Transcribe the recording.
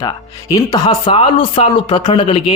ಇಂತಹ ಸಾಲು ಸಾಲು ಪ್ರಕರಣಗಳಿಗೆ.